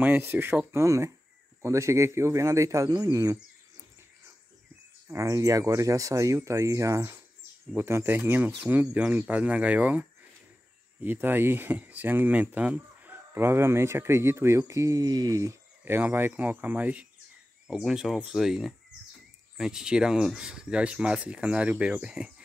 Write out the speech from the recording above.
Amanheceu chocando, né? Quando eu cheguei aqui, eu vi ela deitada no ninho. Aí agora já saiu, tá aí, já botei uma terrinha no fundo, deu uma limpada na gaiola. E tá aí se alimentando. Provavelmente, acredito eu que ela vai colocar mais alguns ovos aí, né? Pra gente tirar uns filhotes massa de canário belga.